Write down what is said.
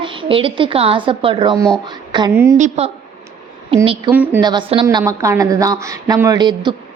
எடுத்துக்க ஆசைப்படுறோமோ, கண்டிப்பாக இன்றைக்கும் இந்த வசனம் நமக்கானது தான். நம்மளுடைய.